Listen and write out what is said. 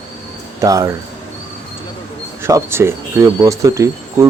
তার সবচেয়ে প্রিয় বস্তুটি।